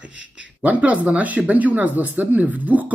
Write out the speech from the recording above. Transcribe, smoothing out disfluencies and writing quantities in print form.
Cześć. OnePlus 12 będzie u nas dostępny w dwóch